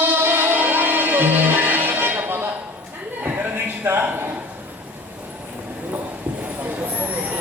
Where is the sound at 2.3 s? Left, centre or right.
Right.